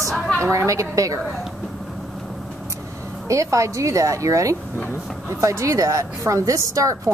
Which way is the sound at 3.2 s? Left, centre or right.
Right.